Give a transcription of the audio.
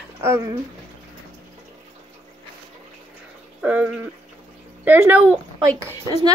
There's no, like, there's